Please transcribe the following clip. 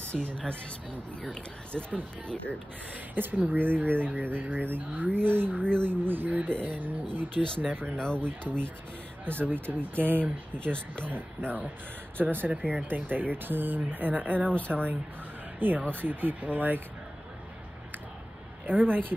Season has just been weird, guys. It's been weird. It's been really, really, really, really, really, really weird, and you just never know week to week. This is a week to week game. You just don't know. So don't sit up here and think that your team, and I was telling, you know, a few people, like, everybody keeps